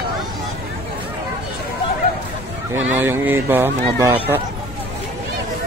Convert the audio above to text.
Ayan o, yung iba, mga bata.